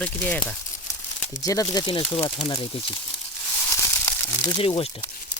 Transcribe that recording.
प्रक्रिया आहे का, ती जलद गतीनं सुरुवात होणार आहे त्याची. आणि दुसरी गोष्ट.